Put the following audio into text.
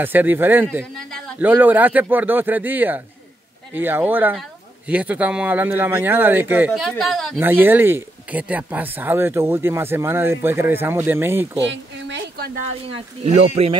Ser diferente. Lo lograste por 2, 3 días. Y ahora, si esto estamos hablando en la mañana de que, Nayeli, ¿qué te ha pasado estas últimas semanas después que regresamos de México? En México andaba bien activa. Lo primero.